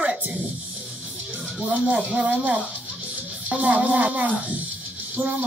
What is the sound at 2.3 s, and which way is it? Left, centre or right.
Speech, right.